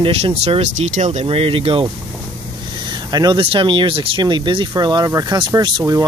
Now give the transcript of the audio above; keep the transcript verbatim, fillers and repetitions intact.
Condition, service detailed, and ready to go. I know this time of year is extremely busy for a lot of our customers, so we want